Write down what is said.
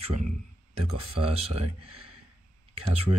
They've got fur, so cats really.